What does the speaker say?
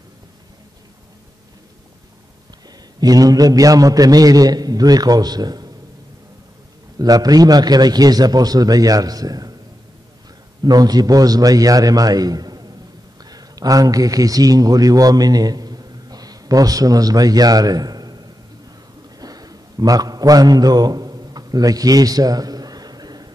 E non dobbiamo temere due cose. La prima, che la Chiesa possa sbagliarsi. Non si può sbagliare mai, anche che i singoli uomini possono sbagliare, ma quando la Chiesa